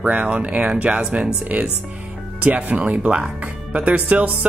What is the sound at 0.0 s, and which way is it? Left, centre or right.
Speech, right.